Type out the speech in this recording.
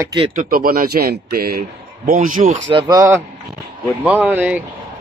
Che tutto buona gente. Bonjour, ça va? Good morning.